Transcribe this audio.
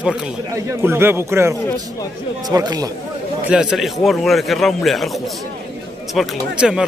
تبارك الله، كل باب وكراه الخوت تبارك الله. ثلاثة الاخوان ولكن راهم ملاح الخوت تبارك الله. والثمن.